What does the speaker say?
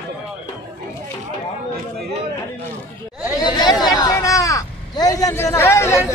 Jai Janasena.